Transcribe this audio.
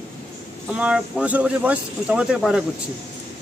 আমার 15-16 বছর বয়স, তবে থেকে পায়রা করছি।